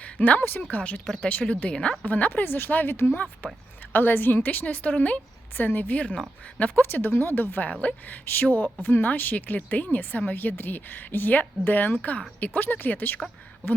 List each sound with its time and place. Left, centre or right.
0.0 s a woman's voice: left
0.7 s a woman's voice: left
1.0 s speech: centre
1.3 s speech: left
1.7 s speech: centre
2.0 s a woman's voice: left
3.4 s a woman's voice: left
3.9 s a woman's voice: left
7.1 s speech: left
7.7 s a woman's voice: left
8.9 s a woman's voice: left